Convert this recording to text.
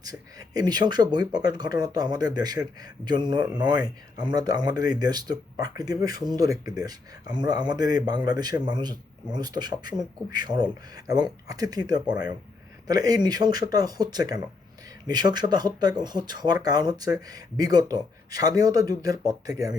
এই নৃশংস বহিঃপ্রকাশ ঘটনা তো আমাদের দেশের জন্য নয়। আমরা তো আমাদের এই দেশ তো প্রাকৃতিকভাবে সুন্দর একটি দেশ। আমরা আমাদের এই বাংলাদেশের মানুষ তো সবসময় খুব সরল এবং আতিথেয়তা পরায়ণ। তাহলে এই নৃশংসতা হচ্ছে কেন? নৃশংসতা হত্যা হওয়ার কারণ হচ্ছে বিগত স্বাধীনতা যুদ্ধের পর থেকে আমি।